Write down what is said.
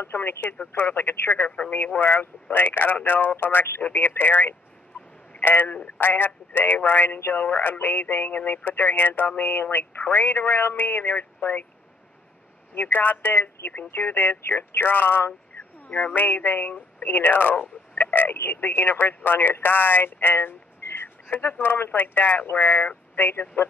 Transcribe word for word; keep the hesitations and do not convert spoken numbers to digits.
So many kids was sort of like a trigger for me where I was just like, I don't know if I'm actually gonna be a parent. And I have to say, Ryan and Jill were amazing, and they put their hands on me and like prayed around me, and they were just like, you got this, you can do this, you're strong, you're amazing, you know, the universe is on your side. And there's just moments like that where they just lift